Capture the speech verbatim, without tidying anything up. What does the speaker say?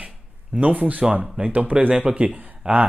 Não funciona, né? Então, por exemplo, aqui, ah,